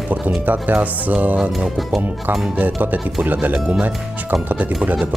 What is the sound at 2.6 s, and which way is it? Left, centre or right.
Speech, right.